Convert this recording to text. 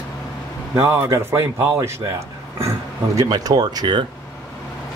Now I got to flame polish that. I'll get my torch here.